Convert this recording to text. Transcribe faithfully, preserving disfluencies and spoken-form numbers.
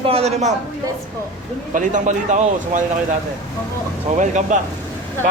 Pangalan ni ma'am? Yes po. Balitang balita ko, sumali na kayo dati. Opo. So welcome back.